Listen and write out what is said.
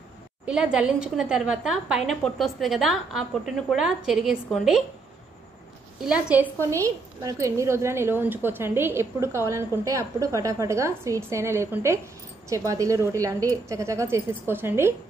ఇలా జల్లించుకున్న తర్వాత పైన పొట్టు వస్తుంది కదా, ఆ పొట్టును కూడా చెరిగేసుకోండి. ఇలా చేసుకొని మనకు ఎన్ని రోజులైనా నిల్వ ఉంచుకోవచ్చండి. ఎప్పుడు కావాలనుకుంటే అప్పుడు ఫటాఫట్గా స్వీట్స్ అయినా లేకుంటే చపాతీలు, రోటీ లాంటివి చకచకా చేసేసుకోవచ్చండి.